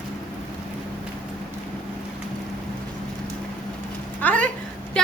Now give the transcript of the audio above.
अरे.